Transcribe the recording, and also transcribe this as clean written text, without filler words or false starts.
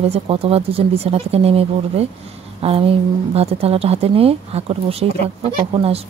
যে কতবার দুজন বিছানা থেকে নেমে পড়বে, আর আমি ভাতের থালাটা হাতে নিয়ে হাঁ করে বসেই থাকবো কখন আসবে।